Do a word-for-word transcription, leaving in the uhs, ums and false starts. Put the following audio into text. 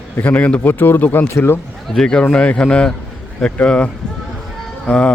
এখানে কিন্তু প্রচুর দোকান ছিল, যে কারণে এখানে একটা।